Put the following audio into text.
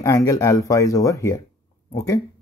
Angle alpha is over here. Okay.